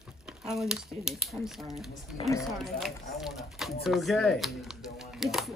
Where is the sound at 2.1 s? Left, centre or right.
Centre.